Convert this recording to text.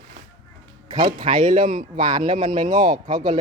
เขาไถแล้วหว่านแล้วมันไม่งอกเขาก็เลย